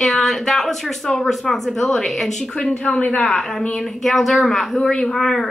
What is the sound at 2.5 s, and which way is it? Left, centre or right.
Speech, centre.